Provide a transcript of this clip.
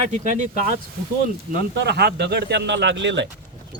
ठिकाणी काच फुटून नंतर हा दगड त्यांना लागलेला आहे.